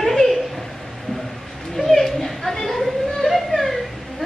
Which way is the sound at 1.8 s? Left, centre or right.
Centre.